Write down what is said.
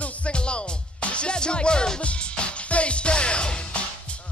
Sing along. It's just two words. Face down.